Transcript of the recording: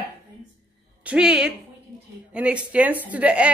Treat in exchange to the